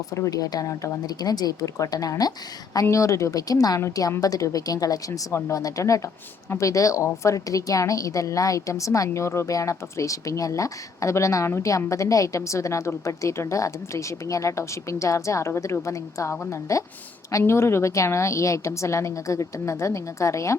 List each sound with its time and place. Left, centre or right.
0.1 s speech: left
1.0 s speech: left
2.9 s speech: left